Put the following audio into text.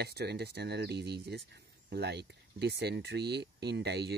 Gastrointestinal diseases like dysentery, indigestion.